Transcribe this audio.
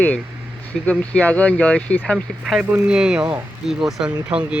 지금 시각은 10시 38분이에요. 이곳은 경기.